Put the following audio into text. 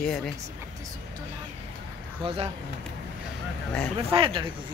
Si mette sotto l'albero. Cosa? Come fai ad andare così?